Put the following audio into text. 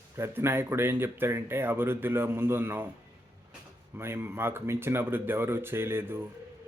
ప్రతి నాయకుడు ఏం చెప్తాడంటే అభివృద్ధిలో ముందున్నాం, మాకు మించిన అభివృద్ధి ఎవరూ చేయలేదు.